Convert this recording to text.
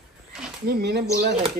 नहीं, मैंने बोला था कि।